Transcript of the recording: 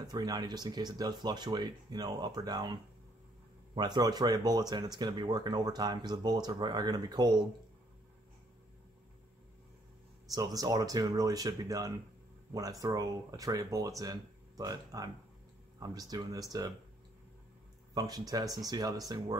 At 390, just in case it does fluctuate, you know, up or down. When I throw a tray of bullets in, it's going to be working overtime because the bullets are going to be cold. So this Autotune really should be done when I throw a tray of bullets in, but I'm just doing this to function test and see how this thing works.